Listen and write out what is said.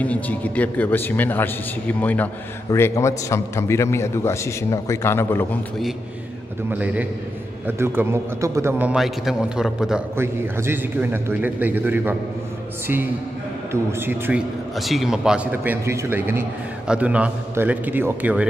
ꯏꯟꯆꯤꯒꯤ ꯇꯦꯞꯀꯤ ꯑꯣꯏꯕ ꯁꯤꯃꯦꯟ RCCꯒꯤ ꯃꯣꯏꯅ ꯔꯦꯛ ꯑꯃ ꯊꯝꯕꯤꯔꯝꯃꯤ꯫ ꯑꯗꯨꯒ ꯑꯁꯤꯁꯤꯅ ꯑꯩꯈꯣꯏ ꯀꯥꯟꯅꯕ ꯂꯧꯐꯝ ꯊꯣꯛꯏ꯫ ꯑꯗꯨꯃ ꯂꯩꯔꯦ꯫ ꯑꯗꯨꯒ ꯑꯃꯨꯛ ꯑꯇꯣꯞꯄꯗ ꯃꯃꯥꯏ ꯈꯤꯇꯪ ꯑꯣꯟꯊꯣꯔꯛꯄꯗ ꯑꯩꯈꯣꯏꯒꯤ ꯍꯧꯖꯤꯛ ꯍꯧꯖꯤꯛꯀꯤ ꯑꯣꯏꯅ ꯇꯣꯏꯂꯦꯠ ꯂꯩꯒꯗꯣꯔꯤꯕ C2, C3 ꯑꯁꯤꯒꯤ ꯃꯄꯥꯁꯤꯗ ꯄꯦꯟꯇ꯭ꯔꯤꯁꯨ ꯂꯩꯒꯅꯤ꯫ ꯑꯗꯨꯅ ꯇꯣꯏꯂꯦꯠꯀꯤꯗꯤ ꯑꯣꯀꯦ ꯑꯣꯏꯔꯦ꯫